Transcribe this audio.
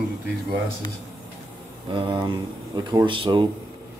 With these glasses, of course, soap.